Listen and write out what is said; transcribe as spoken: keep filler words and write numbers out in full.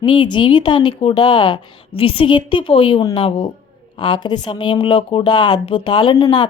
నీ జీవితాన్ని కూడా విసుగెత్తిపోయి ఉన్నావు. ఆఖరి సమయంలో కూడా అద్భుతాలను నా.